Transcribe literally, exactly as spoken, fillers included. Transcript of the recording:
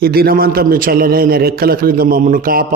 ఈ దినమంతా మీ చల్లనైన రెక్కల క్రింద మమ్మల్ని కాపా.